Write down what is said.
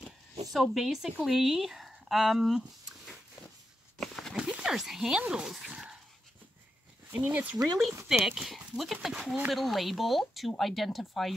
So basically, I think there's handles. I mean, it's really thick. Look at the cool little label to identify